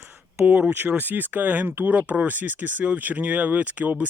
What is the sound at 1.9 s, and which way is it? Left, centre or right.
Speech, right.